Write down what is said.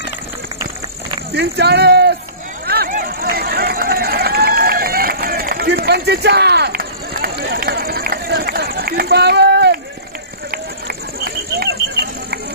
340, 345, 352.